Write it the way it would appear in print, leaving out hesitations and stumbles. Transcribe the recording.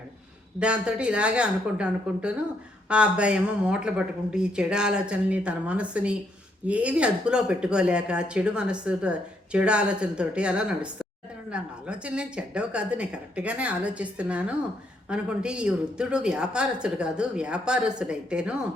దాంతో ఇలాగే అనుకుంటూ అనుకుంటూను ఆ అబ్బాయి ఏమో మూటలు పట్టుకుంటూ ఈ చెడు ఆలోచనల్ని తన మనస్సుని ఏవి అదుపులో పెట్టుకోలేక చెడు మనస్సుతో చెడు ఆలోచనతోటి అలా నడుస్తాడు. నా ఆలోచనలు ఏం చెడ్డవి కాదు, నేను కరెక్ట్గానే ఆలోచిస్తున్నాను అనుకుంటే ఈ వృద్ధుడు వ్యాపారస్తుడు కాదు, వ్యాపారస్తుడైతేను.